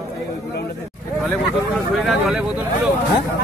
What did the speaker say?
জলে বোতলগুলো সরি না, জলে বোতলগুলো।